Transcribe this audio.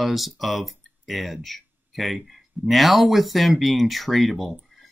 Of edge. Okay, now with them being tradable,